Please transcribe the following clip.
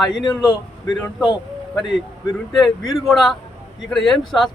ఆ యూనియన్లో మీరు ఉండటం, మరి మీరు ఉంటే మీరు కూడా ఇక్కడ ఎయిమ్స్.